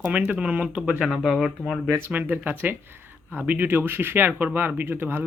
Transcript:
কমেন্টে তোমার মন্তব্য জানাবা, আবার তোমার ব্যাচমেটদের কাছে ভিডিওটি অবশ্যই শেয়ার করবা। আর ভিডিওতে ভালো।